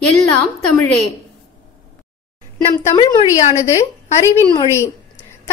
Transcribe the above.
எல்லாம் தமிழே. நம் தமிழ் மொழியானது அறிவின் மொழி.